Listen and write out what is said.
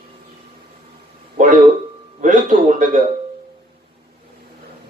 వాడు వెళుతూ ఉండగా.